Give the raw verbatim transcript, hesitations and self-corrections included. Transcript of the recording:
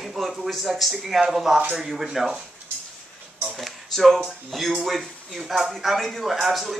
People, if it was like sticking out of a locker, you would know. Okay. So you would, you have, how many people are absolutely